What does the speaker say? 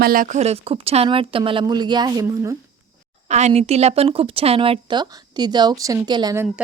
मला खरंच खूप छान वाटतं, मला मुलगी आहे म्हणून, आणि तिला पण खूप छान वाटतं तिचं औक्षण केल्यानंतर.